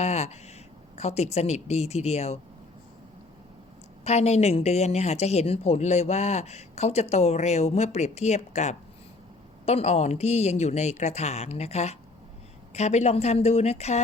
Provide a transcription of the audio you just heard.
เขาติดสนิทดีทีเดียว ภายใน1เดือนเนี่ยค่ะจะเห็นผลเลยว่าเขาจะโตเร็วเมื่อเปรียบเทียบกับ ต้นอ่อนที่ยังอยู่ในกระถางนะคะ ค่ะไปลองทำดูนะคะ